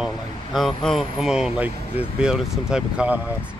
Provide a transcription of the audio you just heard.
I'm on like just building some type of cars.